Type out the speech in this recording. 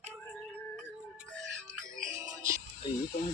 अरे ये कौन?